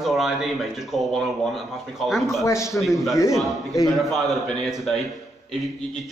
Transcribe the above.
Or ID, mate, just call 101 and pass me call I'm number. questioning you. They can verify that I've been here today. If you